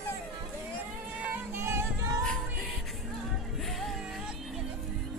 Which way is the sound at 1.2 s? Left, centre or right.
Right.